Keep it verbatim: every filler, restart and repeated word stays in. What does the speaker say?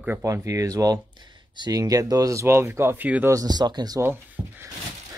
Grip on for you as well. So you can get those as well. We've got a few of those in stock as well.